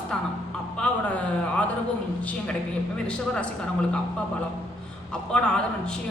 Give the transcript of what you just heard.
ஸ்தானம். அப்பாவோட ஆதரவு உங்களுக்கு நிச்சயம் கிடைக்கும். எப்பவுமே ரிஷபராசிக்காரவங்களுக்கு அப்பா பலம், அப்பாவோட ஆதரவு நிச்சயம்.